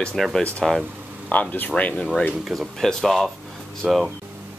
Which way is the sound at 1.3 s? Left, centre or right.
Left.